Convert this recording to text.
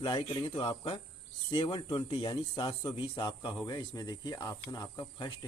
Multiply करेंगे तो आपका 720 यानी 720 आपका हो गया। इसमें देखिए ऑप्शन आपका फर्स्ट।